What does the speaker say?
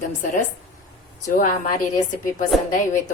એકદમ સરસ. જો આ મારી રેસીપી પસંદ આવી હોય તો.